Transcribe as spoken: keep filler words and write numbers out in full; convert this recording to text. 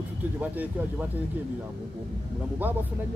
Gye bateeka gye bateeka emirambo ng'omulamu baabafuna nnyo.